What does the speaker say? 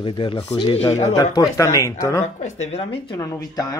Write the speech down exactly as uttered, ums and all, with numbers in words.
Vederla così dal, Sì, allora, dal portamento, no? questa, Allora, questa è veramente una novità, è